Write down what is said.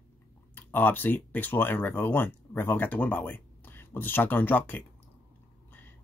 Obviously, Big Swole and Red Velvet won. Red Velvet got the win by way with the shotgun drop kick.